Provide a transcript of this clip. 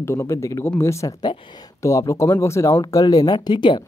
दोनों पे देखने को मिल सकता है। तो आप लोग कमेंट बॉक्स से डाउनलोड कर लेना, ठीक है।